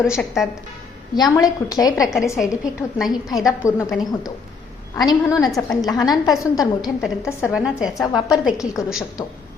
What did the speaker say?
करू शकतात. यामुळे कुठल्याही प्रकारे साईड इफेक्ट होत नाही, फायदा पूर्णपणे होतो आणि म्हणूनच आपण लहानांपासून तर मोठ्यांपर्यंत सर्वांनाच याचा वापर देखील करू शकतो.